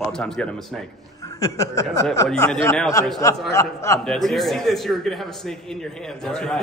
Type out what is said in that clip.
About time's getting him a snake. That's it. What are you going to do now, Crystal? I'm dead serious. When you see this, you're going to have a snake in your hands. That's right.